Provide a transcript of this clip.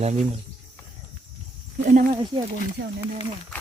လမ်းပြီးမယ်။ အနမအရှိကိုနေဆောင်နေနေ။